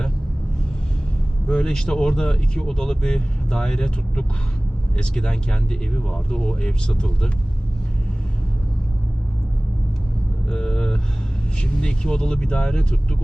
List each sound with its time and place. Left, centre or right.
1.5 s speech: centre
10.5 s vehicle: centre
11.5 s speech: left